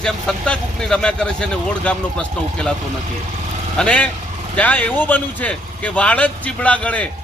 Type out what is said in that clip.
એમ સંતા કુકની રમ્યા કરે છે અને ઓડ ગામનો પ્રશ્ન ઉકેલાતો નથી. અને ત્યાં એવું બન્યું છે કે વાળ જ ચીબડા ગળે.